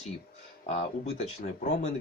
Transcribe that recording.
Убыточные.